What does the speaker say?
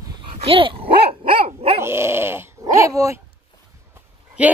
Get it. Yeah. Get it, boy. Yeah.